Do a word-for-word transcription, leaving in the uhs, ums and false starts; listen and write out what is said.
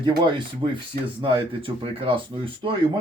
Сподіваюсь, ви всі знаєте цю прекрасну історію.